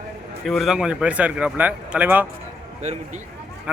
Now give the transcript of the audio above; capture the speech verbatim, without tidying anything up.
இவர் தான் கொஞ்சம் பெருசாக இருக்கிறாப்புல. தலைவா. பெருமுட்டி.